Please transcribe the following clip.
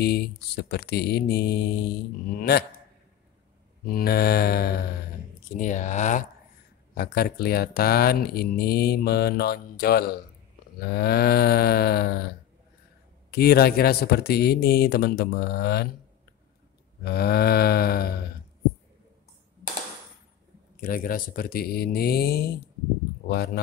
Seperti ini. Nah, gini ya, agar kelihatan ini menonjol. Nah, kira-kira seperti ini teman-teman. Nah, kira-kira seperti ini warna.